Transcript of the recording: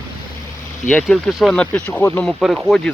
Я тільки що на пішохідному переході.